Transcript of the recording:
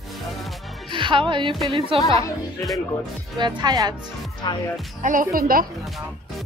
How are you feeling so far? Feeling good. We are tired. Tired. Hello, Funda.